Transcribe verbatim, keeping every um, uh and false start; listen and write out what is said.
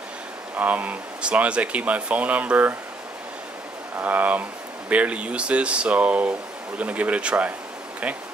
Um, as long as I keep my phone number, um, barely use this, so we're gonna give it a try, okay?